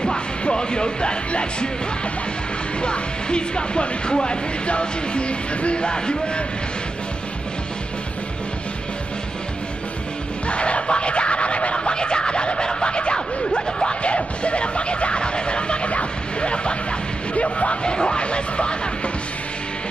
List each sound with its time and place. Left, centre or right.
0.0 s speech: left
2.8 s speech: left
10.5 s speech: left
14.0 s speech: left
17.8 s speech: left